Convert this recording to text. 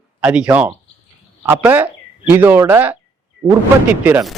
அதிகம். அப்ப இதோட உற்பத்தி திறன்.